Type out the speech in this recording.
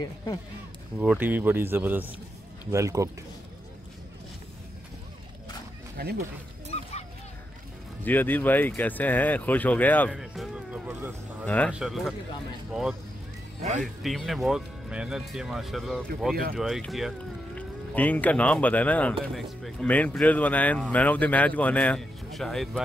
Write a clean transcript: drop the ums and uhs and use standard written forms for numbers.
रोटी भी बड़ी ज़बरदस्त, वेल कुक्ड। जी अदील भाई कैसे हैं, खुश हो गए आप? ज़बरदस्त माशाअल्लाह, बहुत हमारी टीम ने बहुत मेहनत की माशाअल्लाह, बहुत एंजॉय किया। टीम का नाम बताए ना, मेन प्लेयर्स बनाए, man of the match कौन है? शाहिद भाई।